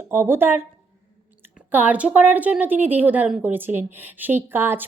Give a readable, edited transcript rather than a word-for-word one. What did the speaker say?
অবতার কার্য করার জন্য তিনি দেহ ধারণ করেছিলেন, সেই কাজ।